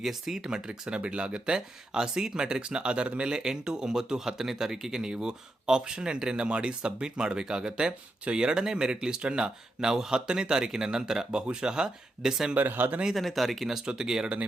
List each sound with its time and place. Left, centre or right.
0.0 s speech: centre
12.5 s speech: right
13.1 s speech: centre